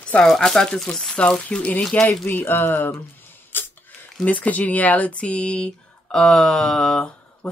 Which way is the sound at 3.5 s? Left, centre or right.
Left.